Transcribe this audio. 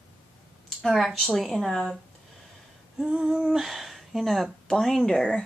Or actually in a binder.